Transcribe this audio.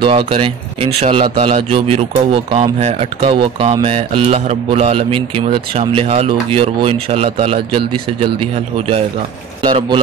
दुआ करें। इंशाअल्लाह ताला जो भी रुका हुआ काम है, अटका हुआ काम है, अल्लाह रब्बुल आलमीन की मदद शामिल हाल होगी और वो इंशाअल्लाह ताला जल्दी से जल्दी हल हो जाएगा। अल्लाह रब्बुल।